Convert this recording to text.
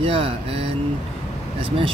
Yeah, and as mentioned.